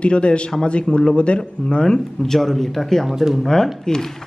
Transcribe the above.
প্রতিরোধের সামাজিক মূল্যবোধের উন্নয়ন জরুরি। এটা কি আমাদের উন্নয়ন কি?